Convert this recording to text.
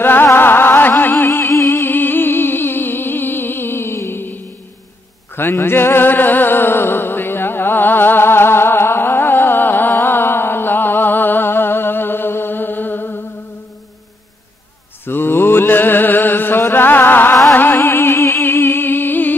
सुराही खंजर प्याला। सूल सुराही।